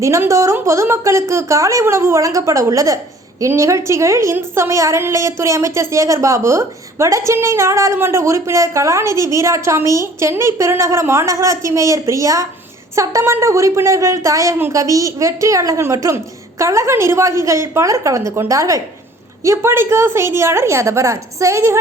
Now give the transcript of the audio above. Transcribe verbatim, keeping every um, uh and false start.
தினம்தோறும் பொதுமக்களுக்கு காலை உணவு வழங்கப்பட உள்ளது. இந்நிகழ்ச்சியில் இந்து சமய அறநிலையத்துறை அமைச்சர் சேகர் பாபு, வடசென்னை நாடாளுமன்ற உறுப்பினர் கலாநிதி வீராசாமி, சென்னை பெருநகர மாநகராட்சி மேயர் பிரியா, சட்டமன்ற உறுப்பினர்கள் தாயகம் கவி, வெற்றி அழகன் மற்றும் கழக நிர்வாகிகள் பலர் கலந்து கொண்டார்கள். இப்படிக்கு செய்தியாளர் யாதவராஜ். செய்திகள்.